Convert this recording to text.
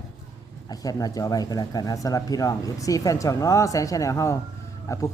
แคปหน้าจอไว้ก็แล้วกันนะสำหรับพี่น้อง FC แฟนช่องน้องแสงชาแนลเฮาผู้